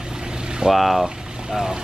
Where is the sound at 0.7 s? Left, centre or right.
Centre.